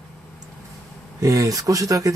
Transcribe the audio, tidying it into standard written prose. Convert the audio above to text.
少しだけ。